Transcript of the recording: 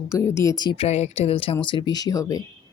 দইও দিয়েছি, প্রায় 1 টেবিল চামচের বেশি হবে।